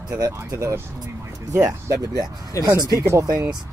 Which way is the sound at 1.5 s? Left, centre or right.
Right.